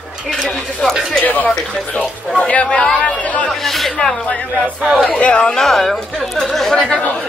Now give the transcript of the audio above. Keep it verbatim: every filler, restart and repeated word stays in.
Even if you just like sit there like Yeah, we are have to like gonna sit down. We won't be able to. Yeah, I know.